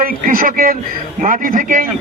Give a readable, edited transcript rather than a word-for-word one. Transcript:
কৃষকের মাটি থেকেই।